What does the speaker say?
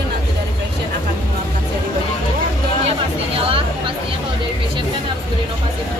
Nanti dari fashion akan mengeluarkan seri baju keluarga. Ya pastinya lah, pastinya kalau dari fashion kan harus berinovasi terus.